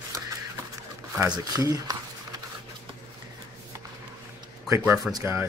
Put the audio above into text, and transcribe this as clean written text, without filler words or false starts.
Has a key. Quick reference guide.